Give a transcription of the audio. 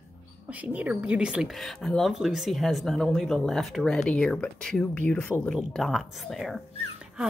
Well, she needs her beauty sleep. I love Lucy has not only the left red ear, but two beautiful little dots there.